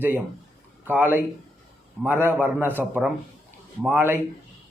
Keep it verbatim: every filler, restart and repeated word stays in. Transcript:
விஜயம். காலை மரவர்ண சப்பரம், மாலை.